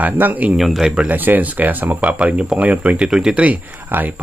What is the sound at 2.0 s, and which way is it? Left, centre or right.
Speech, right.